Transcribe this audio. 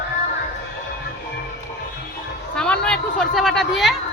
সামান্য একটু সর্ষে বাটা দিয়ে।